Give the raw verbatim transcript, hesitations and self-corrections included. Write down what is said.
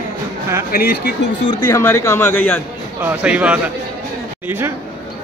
अनीश की खूबसूरती हमारे काम आ गई आज। आ, सही बात है। अनीश।